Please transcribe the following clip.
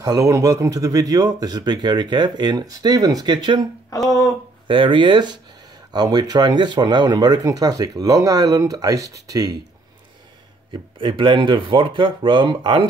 Hello and welcome to the video. This is Big Hairy Kev in Stephen's kitchen. Hello. There he is. And we're trying this one now, an American classic, Long Island Iced Tea. A blend of vodka, rum and